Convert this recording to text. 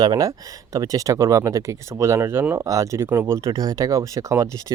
যাবে না, তবে চেষ্টা করবো আপনাদেরকে কিছু বোঝানোর জন্য। আর যদি কোনো ভুল ত্রুটি হয়ে থাকে অবশ্যই ক্ষমা দৃষ্টি।